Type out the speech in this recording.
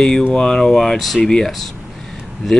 You want to watch CBS. This